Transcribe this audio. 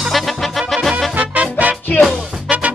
Thank you.